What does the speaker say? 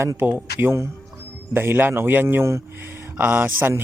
Yan po yung dahilan o yan yung sanhi.